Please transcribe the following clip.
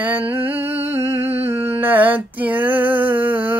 جنات.